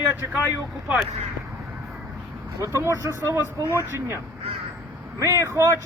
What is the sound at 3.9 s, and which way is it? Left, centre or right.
Speech, right.